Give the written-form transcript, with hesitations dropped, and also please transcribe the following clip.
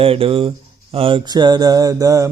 ಎರಡು ಅಕ್ಷರದ.